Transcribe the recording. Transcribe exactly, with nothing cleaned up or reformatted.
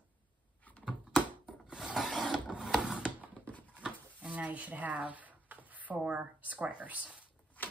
And now you should have four squares.